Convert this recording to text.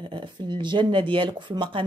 في الجنة ديالك وفي المقام.